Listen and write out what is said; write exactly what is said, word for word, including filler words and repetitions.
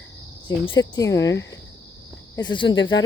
지금 세팅을 해서 준데. 다른.